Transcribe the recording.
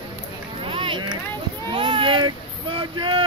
Come on, Jake. Come on, Jake.